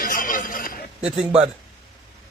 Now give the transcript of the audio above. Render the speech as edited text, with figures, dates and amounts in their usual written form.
The thing bad.